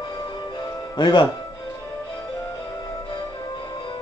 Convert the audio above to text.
On y va.